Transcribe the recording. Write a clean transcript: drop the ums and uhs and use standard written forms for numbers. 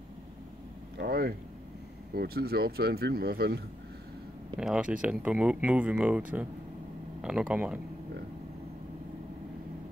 Nej. Du har tid til at optage en film i hvert fald. Jeg har også lige sat den på movie mode, så. Ja, nu kommer han. Ja.